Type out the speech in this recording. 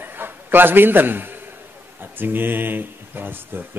Kelas pinten? Ajenge kelas 12.